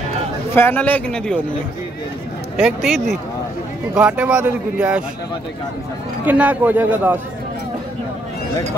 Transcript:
Final है किन्ने दी होनी है? 1.30 दी। कोई घाटे वादे की गुंजाइश किन्ना हो जाएगा? 10।